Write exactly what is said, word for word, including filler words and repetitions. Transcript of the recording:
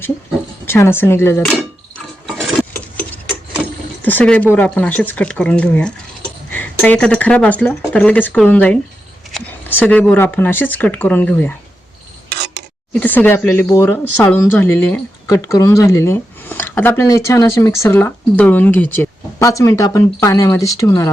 छान असं निघलं जातं. तर सगळे बोर आपण असेच कट करून घेऊया. काही एखादं खराब असलं तर लगेच कळून जाईल. सगळे बोर आपण असेच कट करून घेऊया. इथे सगळे आपल्याला बोर साळून झालेले, कट करून झालेले. आता आपल्याला हे छान असे मिक्सरला दळून घ्यायचे. पाच मिनिटं आपण पाण्यामध्येच ठेवणार.